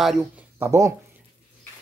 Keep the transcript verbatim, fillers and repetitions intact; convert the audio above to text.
tá bom?